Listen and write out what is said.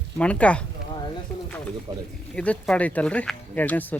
ಮಣ್ಕ. ಇದು ಪಾಡೈತಲ್ರಿ, ಎರಡನೇ ಸೂಲು.